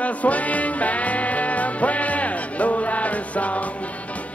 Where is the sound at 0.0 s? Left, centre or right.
Left.